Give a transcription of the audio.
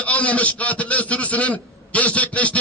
Almamış katiller sürüsünün gerçekleştirdiği.